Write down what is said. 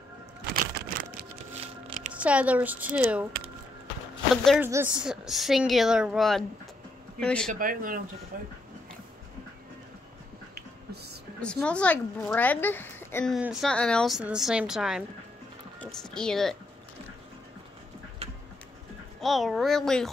Sad there was two. But there's this singular one. You take a bite and then I'll take a bite. It smells like bread and something else at the same time. Let's eat it. Oh, really?